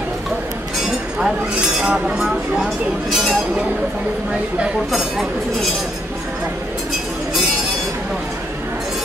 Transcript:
സന്തോഷമായി കൊടുക്കണം.